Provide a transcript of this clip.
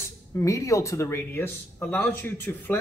Medial to the radius allows you to flex.